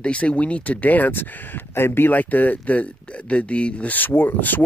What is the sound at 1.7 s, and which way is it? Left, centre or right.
Speech, left.